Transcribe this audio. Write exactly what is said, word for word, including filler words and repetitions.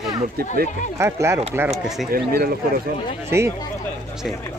Él multiplica. Ah, claro, claro que sí. Él mira los corazones. Sí, sí.